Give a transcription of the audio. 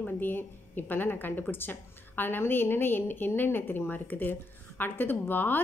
வந்து இப்போ தான் நான் கண்டுபிடிச்சேன். அதில் வந்து என்னென்ன தெரியுமா இருக்குது. அடுத்தது.